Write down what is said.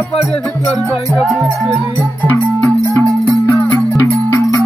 परदेसी तोरी बहन के पूछ के ली।